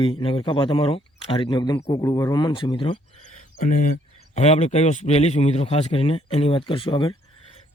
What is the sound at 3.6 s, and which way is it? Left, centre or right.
Speech, left.